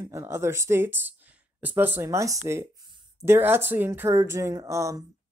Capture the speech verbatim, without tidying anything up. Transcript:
and other states, especially my state, they're actually encouraging um,